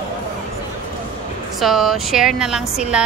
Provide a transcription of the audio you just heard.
So, share na lang sila.